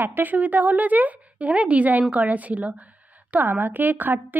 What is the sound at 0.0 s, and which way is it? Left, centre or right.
A woman's voice, right.